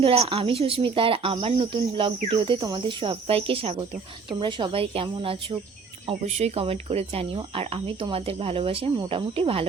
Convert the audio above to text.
বন্ধুরা, আমি সুস্মিতার আমার নতুন ব্লগ ভিডিওতে তোমাদের সবাইকে স্বাগত। তোমরা সবাই কেমন আছো অবশ্যই কমেন্ট করে জানিও। আর আমি তোমাদের ভালোবাসায় মোটামুটি ভালো।